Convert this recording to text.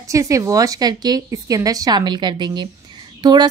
अच्छे से वॉश करके इसके अंदर शामिल कर देंगे। थोड़ा।